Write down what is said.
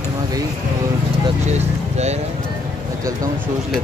वहाँ गई और दक्षेश जाए, मैं चलता हूँ, शूज़ लेता।